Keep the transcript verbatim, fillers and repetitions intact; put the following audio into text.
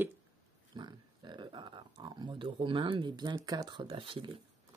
Euh, en mode romain, mais bien quatre d'affilée.